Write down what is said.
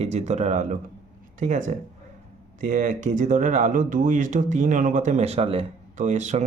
KG দরের আলু, ঠিক আছে। দিয়ে কেজি দরের আলু 2:3 অনুপাতে মেশালে, তো এর সঙ্গে।